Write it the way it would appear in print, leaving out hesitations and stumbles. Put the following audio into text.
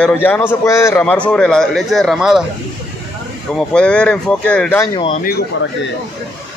Pero ya no se puede derramar sobre la leche derramada. Como puede ver, enfoque del daño, amigo, para que.